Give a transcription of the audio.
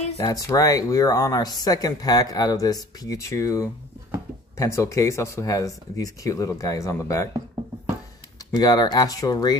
That's right, we are on our second pack out of this Pikachu pencil case. Also has these cute little guys on the back. We got our Astral